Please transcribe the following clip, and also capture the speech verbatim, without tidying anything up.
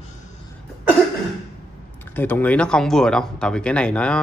Thì tôi nghĩ nó không vừa đâu, tại vì cái này nó.